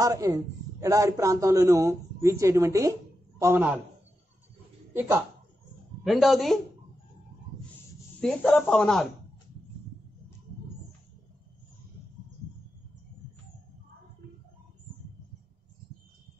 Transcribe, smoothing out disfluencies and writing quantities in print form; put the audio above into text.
ఎడారి ప్రాంతంలోనూ వీచేటువంటి పవనాలు. ఇక రెండవది శీతల పవనాలు.